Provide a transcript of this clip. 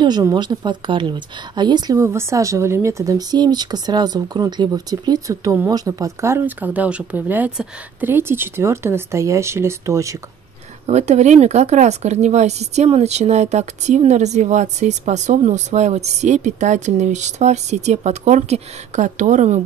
Уже можно подкармливать. А если вы высаживали методом семечка сразу в грунт либо в теплицу, то можно подкармливать, когда уже появляется третий, четвертый настоящий листочек. В это время как раз корневая система начинает активно развиваться и способна усваивать все питательные вещества, все те подкормки, которые мы